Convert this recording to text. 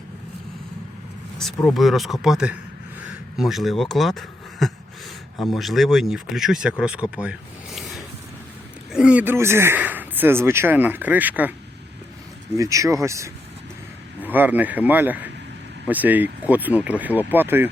Спробую розкопати, можливо, клад, а можливо, й ні. Включусь, як розкопаю. Ні, друзі, це звичайна кришка від чогось в гарних емалях. Ось я її коцнув трохи лопатою.